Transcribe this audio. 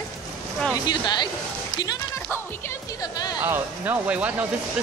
Bro. Did you see the bag? No, no, no, no, we can't see the bag. Oh, no, wait, what? No, this.